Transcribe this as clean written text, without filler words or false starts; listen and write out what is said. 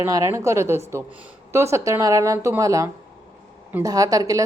सत्यनारायण करत असतो. तो सत्यनारायण तुम्हाला 10 तारखेला.